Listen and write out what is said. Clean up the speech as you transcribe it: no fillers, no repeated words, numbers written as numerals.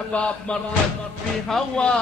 باب مرت في هوا.